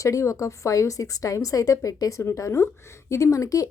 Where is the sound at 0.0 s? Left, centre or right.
Left.